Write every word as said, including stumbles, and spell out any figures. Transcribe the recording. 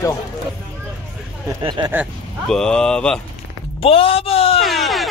Bubba. Bubba!